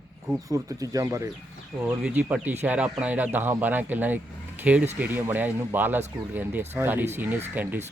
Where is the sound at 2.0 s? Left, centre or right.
Centre.